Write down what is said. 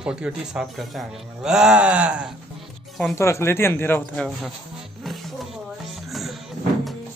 पोटी वोटी साफ करते हैं आगे। फोन तो रख लेती, अंधेरा होता है वहाँ।